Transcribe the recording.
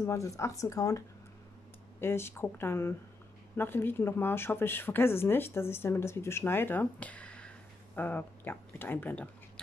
Waren es jetzt 18 Count. Ich gucke dann nach dem Video nochmal. Ich hoffe, ich vergesse es nicht, dass ich dann das Video schneide. Ja, mit einblende.